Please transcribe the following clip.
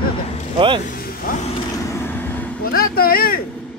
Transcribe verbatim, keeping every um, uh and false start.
Oye. Ponete ahí.